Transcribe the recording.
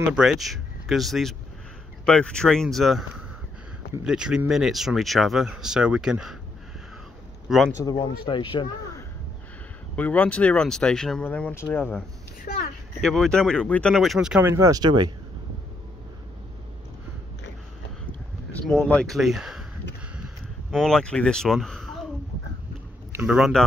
On the bridge, because these both trains are literally minutes from each other, so we can run to the one station. We run to the one station and then run to the other. Track. Yeah, but we don't know which one's coming first, do we? It's more likely this one. Oh. And we run down.